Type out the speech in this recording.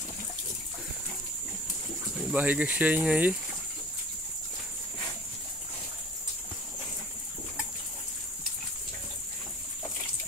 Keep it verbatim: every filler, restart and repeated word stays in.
Barriga cheinha aí.